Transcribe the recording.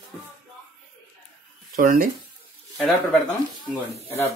చూడండి, అడాప్టర్ పెడతాం. ఇంకోండి అడాప్టర్.